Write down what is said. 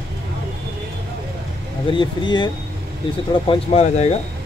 अगर ये फ्री है तो इसे थोड़ा पंच मारा जाएगा।